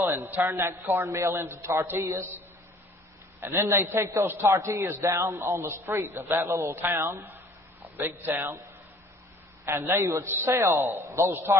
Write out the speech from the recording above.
And turn that cornmeal into tortillas. And then they take those tortillas down on the street of that little town, a big town, and they would sell those tortillas.